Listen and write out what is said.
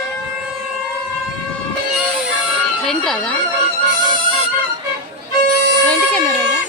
Front రాదా? Front camera.